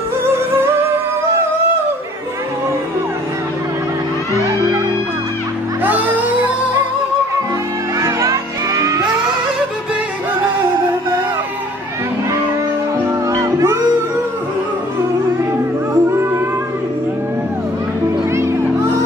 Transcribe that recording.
Baby, baby, baby, baby.